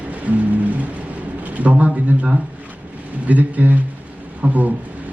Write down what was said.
너만 믿는다, 믿을게 하고.